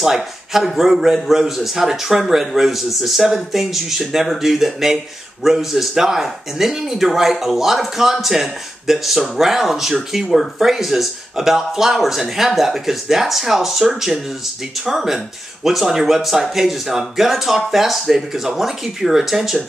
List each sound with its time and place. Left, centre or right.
0.0 s a man's voice: centre